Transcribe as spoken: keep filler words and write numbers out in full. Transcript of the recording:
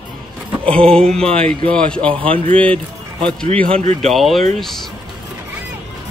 Oh my gosh, a hundred, three hundred dollars?